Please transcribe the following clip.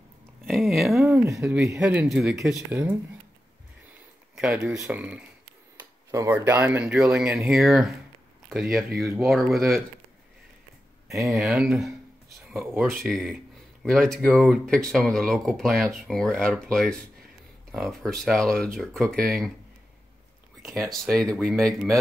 And as we head into the kitchen, kind of do some of our diamond drilling in here because you have to use water with it. And some of Orshi. We like to go pick some of the local plants when we're out of place for salads or cooking. We can't say that we make